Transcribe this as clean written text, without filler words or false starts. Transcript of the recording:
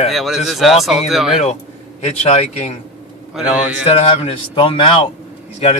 Yeah, what is this asshole walking in the middle, hitchhiking. You know, instead of having his thumb out, he's got